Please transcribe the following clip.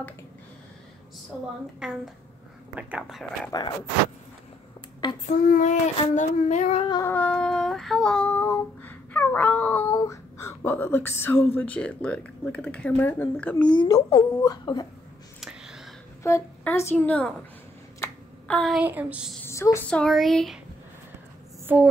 Okay, so long and look at her. It's me in the mirror. Hello, hello. Well, that looks so legit. Look at the camera and then look at me. No. Okay. But as you know, I am so sorry for